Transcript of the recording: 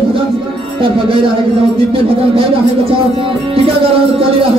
भजनतर्फ गइरहेको छौँ। दिव्य भजन भइरहेको छ, टिकाकरण चलिरहेको।